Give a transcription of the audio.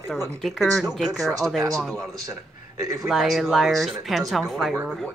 And dicker and dicker all they want. Liar, liars, pants on fire.